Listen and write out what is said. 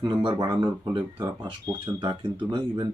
Number বাড়ানোর ফলে তারা পাশ করছেন তা কিন্তু নয়। ইভেন।